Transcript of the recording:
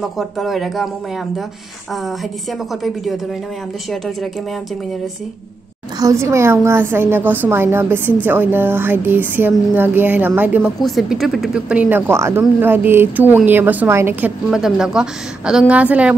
ꯈꯣꯠꯄ ꯂꯣꯏꯔꯒ ꯑꯃꯨꯛ ꯃꯌꯥꯝꯗ ꯍꯥꯏꯗꯤ ꯁꯦꯝꯕ ꯈꯣꯠꯄꯒꯤ ꯚꯤꯗꯤꯑꯣꯗꯣ ꯂꯣꯏꯅ ꯃꯌꯥꯝꯗ ꯁꯤꯌꯔ ꯇꯧꯖꯔꯛꯀꯦ꯫ ꯃꯌꯥꯝ ꯌꯦꯡꯃꯤꯟꯅꯔꯁꯤ꯫ ꯍꯧꯖꯤꯛ ꯃꯌꯥꯝ ꯉꯥꯁꯦ ꯑꯩꯅꯀꯣ ꯁꯨꯃꯥꯏꯅ ꯕꯦꯁꯤꯟꯁꯦ ꯑꯣꯏꯅ ꯍꯥꯏꯗꯤ ꯁꯦꯝꯂꯒꯦ ꯍꯥꯏꯅ, ꯍꯥꯏꯗꯤ ꯃꯀꯨꯁꯦ ꯄꯤꯛꯇ꯭ꯔꯨ ꯄꯤꯛꯇ꯭ꯔꯨ ꯄꯤꯛꯄꯅꯤꯅꯀꯣ ꯑꯗꯨꯝ ꯍꯥꯏꯗꯤ ꯆꯣꯡꯉꯦꯕ ꯁꯨꯃꯥꯏꯅ ꯈꯦꯠꯄ ꯃꯇꯝꯗꯀꯣ꯫ ꯑꯗꯣ ꯉꯥꯁꯦ ꯂꯩꯔꯛꯄ꯫